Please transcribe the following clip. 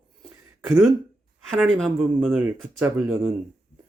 그는 하나님 한 분만을 붙잡으려는